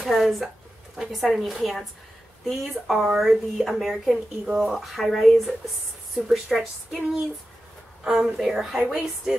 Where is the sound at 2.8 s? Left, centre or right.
Right.